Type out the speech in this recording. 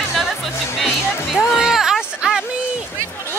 No, that's what you meant. You have to be clear. I mean.